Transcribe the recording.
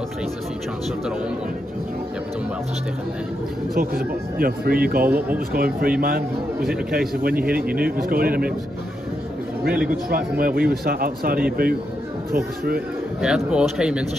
Created a few chances of their own, but yeah, we've done well to stick in there. Talk us about, through your goal. What was going through your mind? Was it a case of when you hit it, you knew it was going in? I mean, it was a really good strike from where we were sat outside of your boot. Talk us through it. Yeah, the balls came into